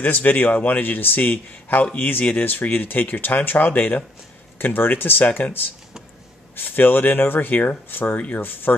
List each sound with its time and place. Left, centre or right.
0.0 s speech: left